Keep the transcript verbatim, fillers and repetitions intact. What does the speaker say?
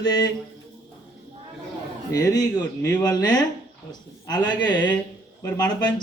Very good, మీ వల్లనే వస్తుంది. అలాగే మరి మన పంచ.